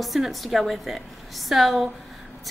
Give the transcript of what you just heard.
Sentence to go with it. So.